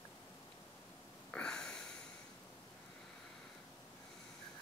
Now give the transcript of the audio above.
(no speech)